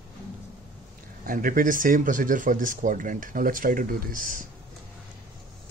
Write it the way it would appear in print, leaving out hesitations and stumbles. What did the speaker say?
And repeat the same procedure for this quadrant. Now let's try to do this.